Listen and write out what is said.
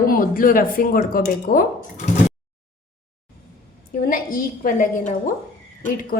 ಮೊದಲು ರಫಿಂಗ್ ಹೊಡ್ಕೋಬೇಕು. ಇವನ್ನ ಈಕ್ವಲಾಗಿ ನಾವು ಇಟ್ಕೊಂಡು.